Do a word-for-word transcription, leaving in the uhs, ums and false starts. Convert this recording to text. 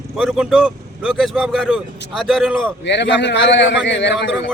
కోరుకుంటూ లోకేష్ బాబు గారు ఆధ్వర్యంలో ఈ యొక్క కార్యక్రమాన్ని మేమందరం.